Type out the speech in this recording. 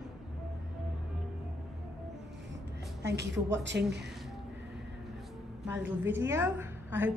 Thank you for watching my little video. I hope